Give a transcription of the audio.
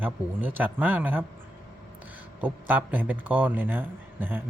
ครับโหเนื้อจัดมากนะครับ ตุบตับเลยเป็นก้อนเลยนะฮะ